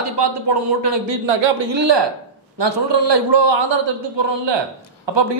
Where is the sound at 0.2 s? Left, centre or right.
Right.